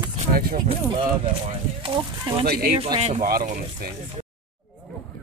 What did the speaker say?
My ex-girlfriend loved that wine. It was Oh, I want to be your like $8 a friend. bottle in the States.